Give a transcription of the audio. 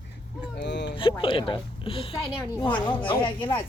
เออ เห็นนะ ลูกไส้แนวนี้ อยู่หั่นเขาก็แค่กีฬา